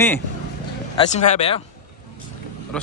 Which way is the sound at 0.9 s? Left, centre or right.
Centre.